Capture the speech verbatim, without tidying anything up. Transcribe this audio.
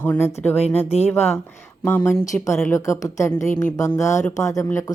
ఉన్నతుడైన దేవా, మా మంచి పరలోకపు తండ్రి, మీ బంగారు పాదములకు.